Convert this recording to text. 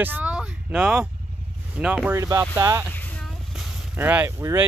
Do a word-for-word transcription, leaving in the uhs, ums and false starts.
No. No? You're not worried about that? No. All right, we ready?